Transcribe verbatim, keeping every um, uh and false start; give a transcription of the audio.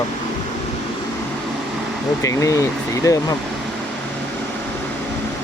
โอ้เก่งนี่สีเดิมครับ